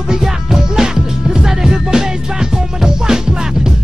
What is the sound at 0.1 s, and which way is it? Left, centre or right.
Music, centre.